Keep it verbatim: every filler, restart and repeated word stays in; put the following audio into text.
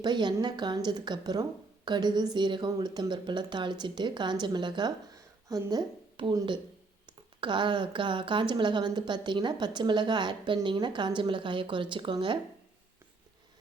இப்போ எண்ணெய் காஞ்சதுக்கப்புறம் கடுகு, சீரகம், உளுத்தம்பருப்பெல்லாம் தாளிச்சிட்டு காஞ்ச மிளகாய், அந்த பூண்டு, கா கா காஞ்ச மிளகாய் வந்து பார்த்திங்கன்னா பச்சை மிளகாய் ஆட் பண்ணிங்கன்னா காஞ்ச மிளகாயை குறைச்சிக்கோங்க.